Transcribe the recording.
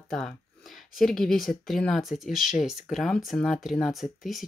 Серьги весят 13,6 грамм, цена 13